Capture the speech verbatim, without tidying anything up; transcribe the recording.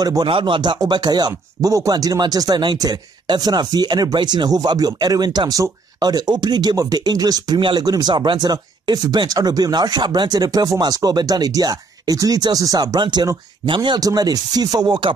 Bɔ na ano ada wobɛkaeɛ a Bobo Kwantene Manchester United ɛtena afie ɛne Brighton and Hove Albion ɛrewe ntam so ɛwɔ the opening game of the English Premier League. Onim sɛ aberante no efi bench ɛna obem na ahwɛ aberante no performance kɔ ɔbɛda ne di a, it really tells you sɛ aberante no, Nyame atom na de FIFA World Cup.